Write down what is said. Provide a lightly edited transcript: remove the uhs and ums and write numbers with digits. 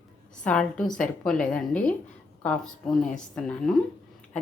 Salt సరిపోలేదండి, ఒక half spoon వేస్తున్నాను.